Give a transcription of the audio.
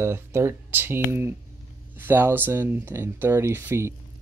13,030 feet.